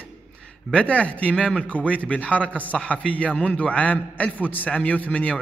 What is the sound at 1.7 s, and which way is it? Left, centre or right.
Speech, left.